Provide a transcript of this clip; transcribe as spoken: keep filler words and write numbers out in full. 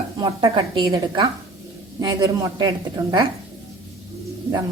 മുട്ട കട്ട് ചെയ്തെടുക്കാം. ഞാൻ ഇതൊരു മുട്ട എടുത്തിട്ടുണ്ട്. ഇത്.